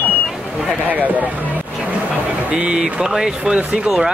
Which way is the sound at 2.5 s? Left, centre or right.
Right.